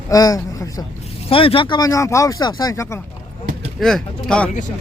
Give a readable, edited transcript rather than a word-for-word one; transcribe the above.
예, 갑시다. 사장님 잠깐만요. 한번 봐봅시다. 사장님 잠깐만. 예, 다.